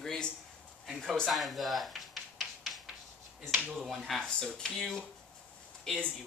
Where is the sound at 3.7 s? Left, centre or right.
Centre.